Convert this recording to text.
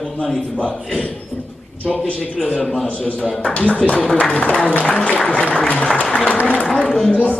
Bundan itibaren. Çok teşekkür ederim bana söz verdiğiniz. Biz teşekkür ederiz. Sağ olun. Çok çok teşekkür ederiz. Az önce.